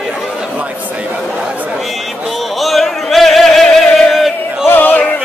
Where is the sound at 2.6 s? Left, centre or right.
Centre.